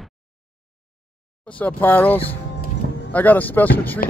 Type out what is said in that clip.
What's up, Pyros? I got a special treat.